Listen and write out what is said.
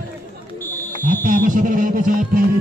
हात पार्न सफल भएको छ।